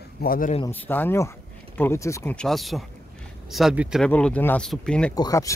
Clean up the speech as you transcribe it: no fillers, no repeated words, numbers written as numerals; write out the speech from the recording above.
U vanrednom stanju, policijskom času, sad bi trebalo da nastupi i neko hapšenje.